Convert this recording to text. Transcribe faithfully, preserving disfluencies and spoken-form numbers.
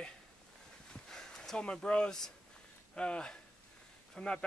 I told my bros, uh, if I'm not back.